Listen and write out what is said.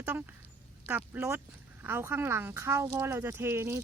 ต้อง กลับรถเอาข้างหลังเข้าเพราะเราจะเทนี่